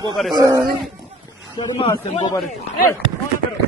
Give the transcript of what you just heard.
Go over there. Show the mass dem go over there.